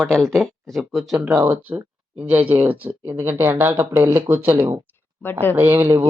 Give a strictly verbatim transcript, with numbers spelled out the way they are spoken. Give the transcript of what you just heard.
వెళ్తే కాసేపు కూర్చొని రావచ్చు, ఎంజాయ్ చేయవచ్చు. ఎందుకంటే ఎండాలటప్పుడు వెళ్ళి కూర్చోలేము. బట్ అక్కడ ఏమి లేవు.